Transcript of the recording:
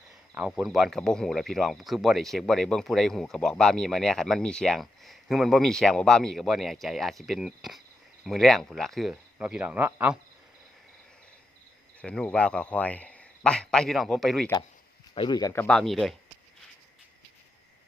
เอาผลบอลกับบ่ฮู้แล้วพี่น้องคือบ่ได้เช็คบ่ได้เบิ่งผู้ใดฮู้ก็บอกบ้ามีมาแน่คันมันมีแข่งคือมันบ่มีแข่งบ่บ้ามีก็บ่แน่ใจอาจสิเป็น มื้อแรงพุ่นล่ะคือเนาะพี่น้องเนาะเอา สนุกว่าวก็คอยไปไปพี่น้องผมไปลุยกัน ไปลุยกันกับบ้ามีเลย